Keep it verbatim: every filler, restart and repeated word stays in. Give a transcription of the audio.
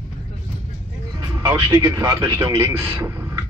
Ausstieg in Fahrtrichtung links.